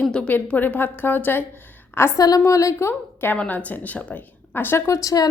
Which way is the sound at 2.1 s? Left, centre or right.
Left.